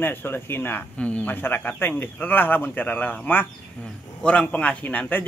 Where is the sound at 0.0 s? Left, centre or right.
Left.